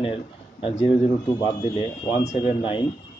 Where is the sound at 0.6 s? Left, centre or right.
Left.